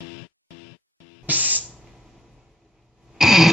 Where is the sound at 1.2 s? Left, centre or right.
Right.